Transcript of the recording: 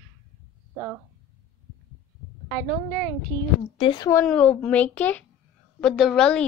So I don't guarantee you this one will make it, but the Relli